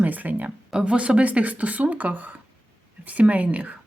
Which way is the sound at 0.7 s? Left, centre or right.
Centre.